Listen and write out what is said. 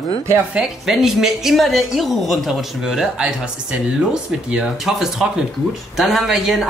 Perfekt. Wenn nicht mir immer der Iro runterrutschen würde. Alter, was ist denn los mit dir? Ich hoffe, es trocknet gut. Dann haben wir hier ein